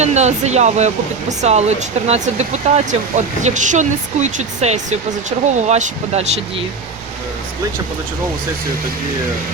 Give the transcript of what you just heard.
На заяву, яку підписали 14 депутатів, от якщо не скличуть сесію позачергову, ваші подальші дії? Скличе позачергову сесію тоді.